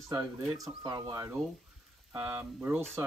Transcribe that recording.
Just over there, it's not far away at all. We're also